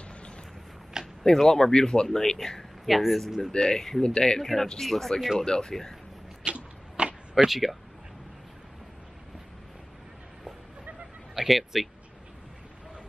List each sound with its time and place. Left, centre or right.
1.2 s speech: centre
2.9 s speech: centre
3.5 s speech: centre
5.4 s speech: centre
6.4 s a sound: right
7.3 s speech: centre
11.3 s speech: centre